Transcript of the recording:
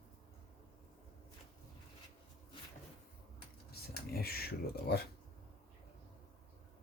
Bir saniye, şurada da var.